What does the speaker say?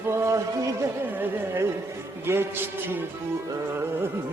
Vahilere geçti bu ömür.